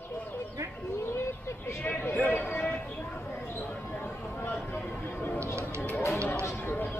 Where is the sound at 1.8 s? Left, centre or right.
Left.